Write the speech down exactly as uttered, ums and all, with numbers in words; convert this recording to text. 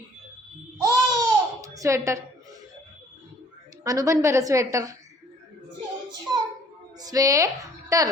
Sweater. अनुबन बरं sweater, sweater.